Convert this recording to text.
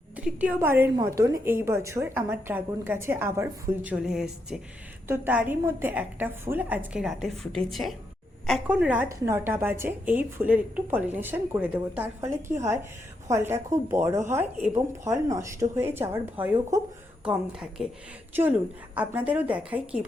তৃতীয়বারের মতন এই বছর আমার ড্রাগন গাছে আবার ফুল চলে এসছে। তো তারই মধ্যে একটা ফুল আজকে রাতে ফুটেছে। এখন রাত 9টা বাজে। এই ফুলের একটু পলিনেশন করে দেবো। তার ফলে কি হয়, ফলটা খুব বড় হয় এবং ফল নষ্ট হয়ে যাওয়ার ভয়ও খুব কম থাকে। চলুন আপনাদেরও দেখাই।